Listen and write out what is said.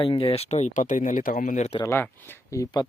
ಹಿಂಗೆ ಎಷ್ಟು 25ನಲ್ಲಿ ತೊಗೊಂಬಂದಿರ್ತೀರಲ್ಲ, ಈ 20.